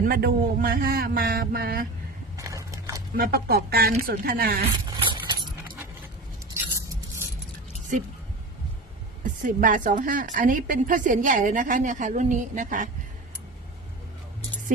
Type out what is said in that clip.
มาดูมาห้ามาประกอบการสนทนา10 บาท 25อันนี้เป็นพระเศียรใหญ่เลยนะคะ เนี่ยค่ะ รุ่นนี้นะคะ